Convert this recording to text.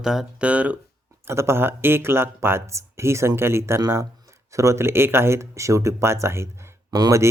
तर आता पहा, 1,00,005 ही संख्या लिहिताना सुरुवातीला 1 आहेत, शेवटी 5 आहेत, मग मध्ये.